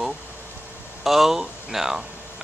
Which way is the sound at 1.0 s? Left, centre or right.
Centre.